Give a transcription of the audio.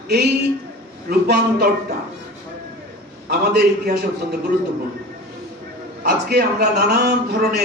এই রূপান্তরটা আমাদের ইতিহাসে অত্যন্ত গুরুত্বপূর্ণ। আজকে আমরা নানান ধরনের।